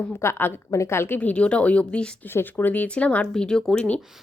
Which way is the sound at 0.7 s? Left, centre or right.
Left.